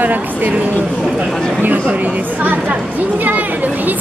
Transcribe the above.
から来てる鶏です。